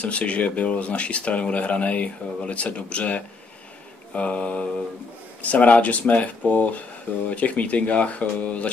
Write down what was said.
Myslím si, že byl z naší strany odehraný velice dobře. Jsem rád, že jsme po těch meetingách začali.